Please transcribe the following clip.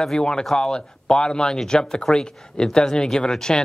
You want to call it. Bottom line, you jump the creek, it doesn't even give it a chance.